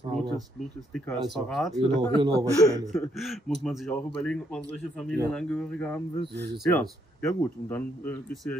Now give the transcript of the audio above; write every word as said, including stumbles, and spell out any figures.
Blut ist, Blut ist dicker als Verrat. Genau, genau, wahrscheinlich. Muss man sich auch überlegen, ob man solche Familienangehörige haben will. So sieht's Ja. aus. Ja gut, und dann äh, bist du ja